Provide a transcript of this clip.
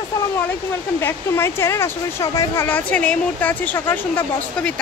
আসসালামু আলাইকুম, welcome back to my channel. আশা করি সবাই ভালো আছেন। এই মুহূর্তে আছি সকাল সন্ধ্যা বস্ত্রবিতান।